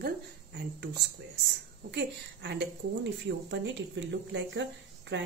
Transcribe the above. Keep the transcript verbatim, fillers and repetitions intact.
And two squares. Okay, and a cone, if you open it, it will look like a triangle.